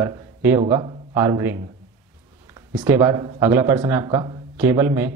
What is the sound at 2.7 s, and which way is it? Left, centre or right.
Speech, centre.